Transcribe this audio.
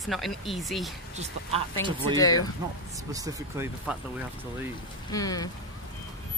It's not an easy Just the act of thing to do. leaving, not specifically the fact that we have to leave.